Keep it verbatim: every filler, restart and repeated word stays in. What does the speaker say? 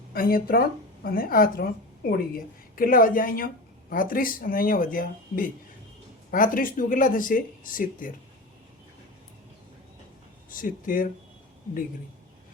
અહીંયા ત્રણ અને આ ત્રણ ઉડી ગયા. કેટલા વધ્યા અહીંયા? પાંત્રીસ અને અહીંયા વધ્યા બે. પાંત્રીસ દુ કેટલા થશે? સિત્તેર. સિત્તેર ડિગ્રી.